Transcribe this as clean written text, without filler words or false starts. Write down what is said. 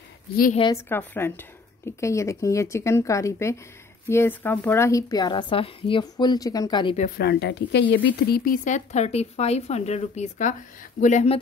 ये है इसका फ्रंट, ठीक है। ये देखें, ये चिकनकारी पे, ये इसका बड़ा ही प्यारा सा, ये फुल चिकनकारी पे फ्रंट है, ठीक है। ये भी 3 पीस है, 3500 रुपीज़ का। गुल अहमद।